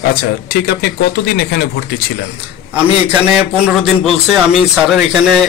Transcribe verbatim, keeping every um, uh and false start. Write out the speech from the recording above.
আচ্ছা, ঠিক আপনি কতদিন এখানে ভর্তি ছিলেন? আমি এখানে পনেরো দিন বলছে। আমি স্যারের এখানে।